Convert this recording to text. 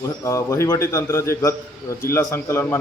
વહીવટીતંત્ર જે ગત જિલ્લા સંકલનમાં.